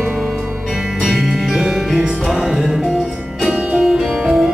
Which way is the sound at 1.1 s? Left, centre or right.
Centre.